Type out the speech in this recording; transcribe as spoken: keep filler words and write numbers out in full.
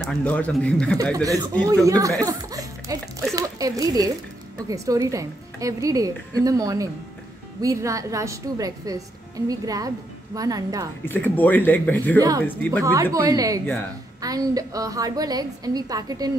Anda or something in my bag that I steal from Oh, yeah. the mess. At, so every day, okay, story time. Every day in the morning, we ru- rush to breakfast and we grab one anda. It's like a boiled egg, by the way, Yeah, obviously, but with the peel. hard-boiled eggs. Yeah. And uh, hard-boiled eggs, and we pack it in.